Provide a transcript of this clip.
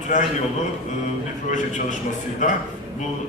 Tren yolu bir proje çalışmasıyla bu.